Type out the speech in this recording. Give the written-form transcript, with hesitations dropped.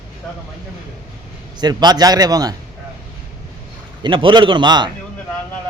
சரி, பார்த்து ஜாக்கிரதையாக போங்க. என்ன பொருள் எடுக்கணுமா? 4 நாள்.